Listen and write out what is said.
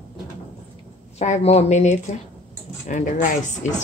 5 more minutes and the rice is